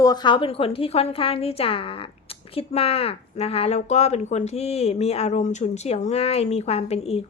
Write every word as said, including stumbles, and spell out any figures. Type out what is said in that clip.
ตัวเขาเป็นคนที่ค่อนข้างที่จะ คิดมากนะคะ แล้วก็เป็นคนที่มีอารมณ์ฉุนเฉียวง่าย มีความเป็นอี